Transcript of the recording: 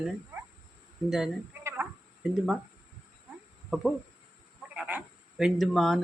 എന്താണ്? എന്തുമാ? അപ്പോൾ എന്തുമാ?